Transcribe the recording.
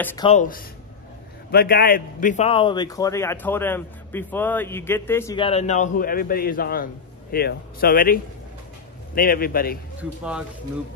West Coast. But guys, before I was recording, I told him, before you get this, you got to know who everybody is on here. So ready? Name everybody. Tupac, Snoop.